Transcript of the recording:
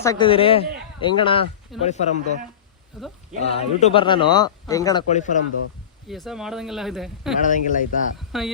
ಸಾಕ್ತಿದ್ದೀರಿ ಹೆಂಗಣ ಕೋಳಿ ಫಾರಮ್ದು? ಯೂಟ್ಯೂಬರ್ ನಾನು. ಹೆಂಗಣ ಕೋಳಿ ಫಾರಮ್ದು? ಎಸ ಮಾಡ್ದಂಗೆಲ್ಲ ಇದೆ. ಮಾಡ್ದಂಗಿಲ್ಲ ಆಯ್ತಾ?